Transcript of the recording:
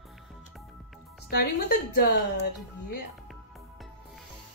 Starting with a dud, yeah.